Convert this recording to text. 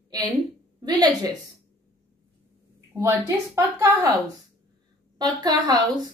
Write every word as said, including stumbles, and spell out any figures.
in villages. What is Pakka house? Pakka house.